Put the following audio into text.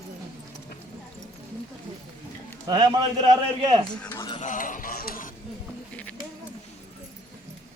ಸಹಾಯ ಮಾಡೋದಿದ್ರೆ ಯಾರ ಇವ್ರಿಗೆ?